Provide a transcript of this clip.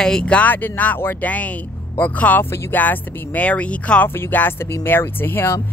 God did not ordain or call for you guys to be married. He called for you guys to be married to him.